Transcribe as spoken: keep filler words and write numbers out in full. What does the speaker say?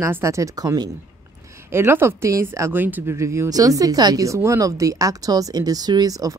Now started coming. A lot of things are going to be revealed. So Nsikak is one of the actors in the series of